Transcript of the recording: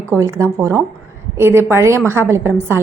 கோவிலுக்கு தான் போகிறோம். இது பழைய மகாபலிபுரம் சாலை.